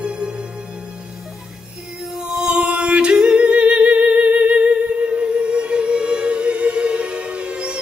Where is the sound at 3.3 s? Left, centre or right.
Right.